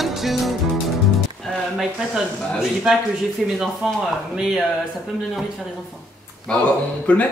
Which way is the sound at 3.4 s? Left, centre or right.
Centre.